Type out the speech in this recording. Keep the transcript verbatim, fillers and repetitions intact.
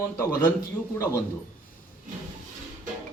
ಅಂತ ವದಂತಿಯೂ ಕೂಡ ಒಂದು.